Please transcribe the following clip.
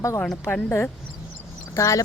പണ്ട്.